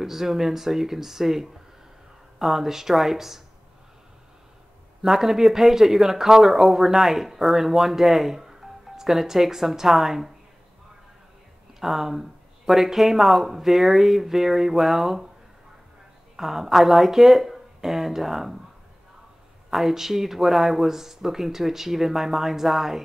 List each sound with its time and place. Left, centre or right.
0.0 s speech: centre
5.0 s speech: centre
11.8 s speech: centre
16.3 s speech: centre
19.7 s speech: centre